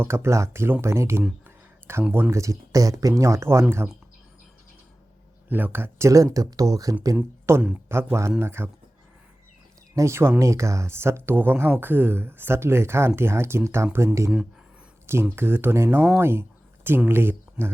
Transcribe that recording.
กับรากที่ลงไปในดิน ข้างบนก็สิแตกเป็นยอดอ่อนครับ แล้วก็เจริญเติบโตขึ้นเป็นต้นผักหวานนะครับ ในช่วงนี้ก็ศัตรูของเฮาคือสัตว์เลื้อยคลานที่หากินตามพื้นดิน กิ้งกือตัวน้อยๆ จิ้งหรีดนะ